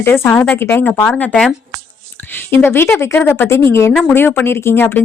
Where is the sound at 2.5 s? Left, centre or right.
Left.